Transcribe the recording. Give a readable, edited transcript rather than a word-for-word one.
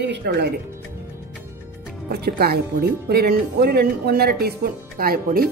ഇഷ്ടമുള്ളവർ കുറച്ച് കായപ്പൊടി, 1.5 ടീസ്പൂൺ കായപ്പൊടി.